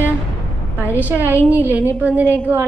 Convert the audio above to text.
പരീക്ഷ കഴിഞ്ഞില്ലേ, ഇനിയിപ്പോ എന്തിനേക്ക്?